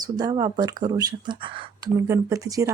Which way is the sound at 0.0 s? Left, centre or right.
Centre.